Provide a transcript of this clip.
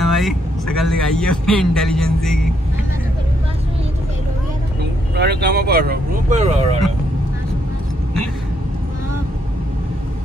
भाई शकल दिखाई है अपनी इंटेलिजेंसी की। अरे काम पर।